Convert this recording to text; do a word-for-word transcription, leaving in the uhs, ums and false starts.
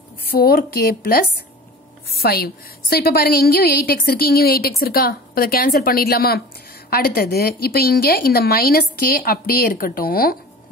Four k plus five. So இப்போ பாருங்க, இங்கேயும் எயிட் எக்ஸ் இருக்கு, இங்கேயும் எயிட் எக்ஸ் இருக்கா? இப்போ அதை கேன்சல் பண்ணிடலாமா? அடுத்தது இப்போ இங்க இந்த மைனஸ் கே அப்படியே இருக்கட்டும்.